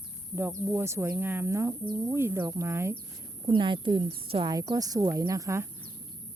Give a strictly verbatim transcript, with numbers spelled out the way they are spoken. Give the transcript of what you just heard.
ดอกบัวสวยงามเนาะอุ้ยดอกไม้ คุณนายตื่นสายก็สวยนะคะ